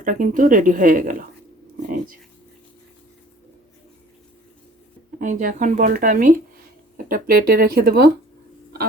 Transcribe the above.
কিন্তু রেডি হয়ে গেল। এই যে এখন বলটা আমি একটা প্লেটে রেখে দেবো।